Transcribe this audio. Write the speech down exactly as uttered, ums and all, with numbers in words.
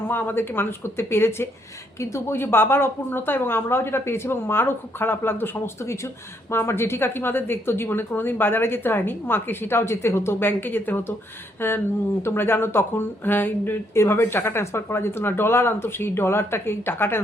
মা আমাদেরকে মানুষ করতে পেরেছে, কিন্তু ওই যে বাবার অপূর্ণতা এবং আমরাও যেটা পেয়েছি, এবং মারও খুব খারাপ লাগতো সমস্ত কিছু। মা আমার জেঠি কাকিমাদের দেখতো, জীবনে কোনোদিন বাজারে যেতে হয়নি, মাকে সেটাও যেতে হতো, ব্যাংকে যেতে হতো। হ্যাঁ, তোমরা জানো তখন হ্যাঁ এভাবে টাকা ট্রান্সফার করা যেত না, ডলার আনতো, সেই ডলারটাকে টাকা।